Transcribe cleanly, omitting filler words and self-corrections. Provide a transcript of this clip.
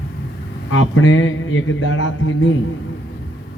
આપણે એક દાડાથી નહીં.